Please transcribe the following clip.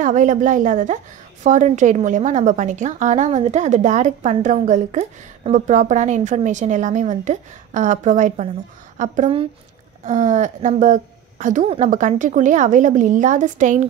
அவைலபிளாக இல்லாததை foreign trade மூலிமா நம்ம பண்ணிக்கலாம். ஆனால் வந்துட்டு அதை டைரக்ட் பண்ணுறவங்களுக்கு நம்ம ப்ராப்பரான இன்ஃபர்மேஷன் எல்லாமே வந்துட்டு ப்ரொவைட் பண்ணணும். அப்புறம் நம்ம அதுவும் நம்ம கண்ட்ரிக்குள்ளேயே அவைலபிள் இல்லாத ஸ்ட்ரெயின்.